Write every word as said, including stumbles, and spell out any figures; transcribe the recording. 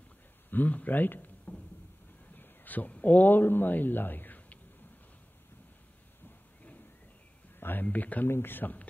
Hmm? Right? So all my life, I am becoming something.